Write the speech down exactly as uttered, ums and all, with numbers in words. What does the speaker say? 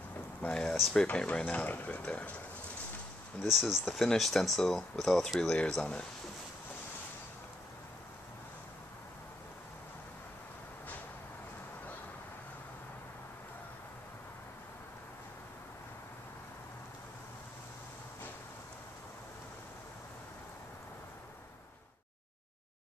My uh, spray paint ran out right there. And this is the finished stencil with all three layers on it.